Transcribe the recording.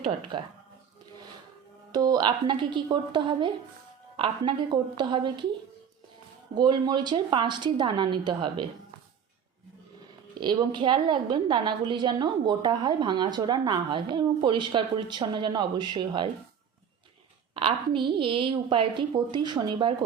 টটকা। তো আপনাকে কি করতে হবে? আপনাকে করতে হবে কি, গোলমরিচের 5টি দানা নিতে হবে এবং খেয়াল রাখবেন দানাগুলি যেন গোটা হয়, ভাঙাচোরা না হয় এবং পরিষ্কার পরিচ্ছন্ন যেন অবশ্যই হয়। আপনি এই উপায়টি প্রতি শনিবার।